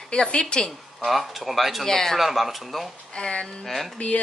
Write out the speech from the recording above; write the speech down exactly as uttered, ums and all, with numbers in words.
It's a fifteen. 아, 저거 만 이천 동, Yeah. 콜라는 만 오천 동. And, And? Beer.